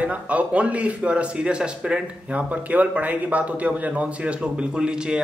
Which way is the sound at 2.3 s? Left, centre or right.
Right.